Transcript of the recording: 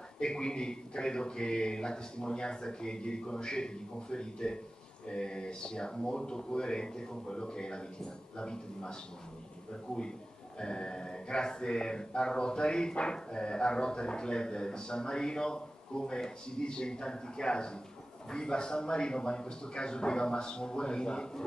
E quindi credo che la testimonianza che gli riconoscete, gli conferite, sia molto coerente con quello che è la vita di Massimo Bonini. Per cui grazie al Rotary Club di San Marino, come si dice in tanti casi, viva San Marino, ma in questo caso viva Massimo Bonini.